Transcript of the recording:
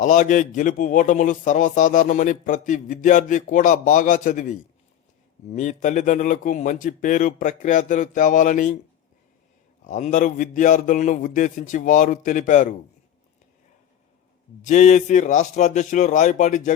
అలాగే గెలుపు ఓటములు సర్వసాధారణమని ప్రతి విద్యార్థి కూడా బాగా చదివి మీ తల్లిదండ్రులకు మంచి పేరు ప్రఖ్యాతులు తేవాలని అందరూ విద్యార్థులను ఉద్దేశించి వారు తెలిపారు. జేఏసీ రాష్ట్ర అధ్యక్షులు రాయపాటి.